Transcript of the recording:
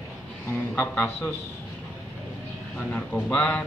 Mengungkap kasus narkoba.